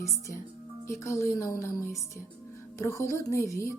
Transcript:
Листя і калина у намисті, прохолодний вітер.